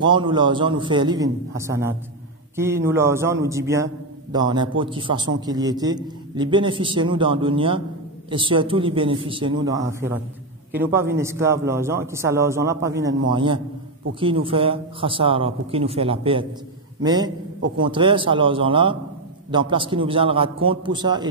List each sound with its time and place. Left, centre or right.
0.0 s a man's voice: centre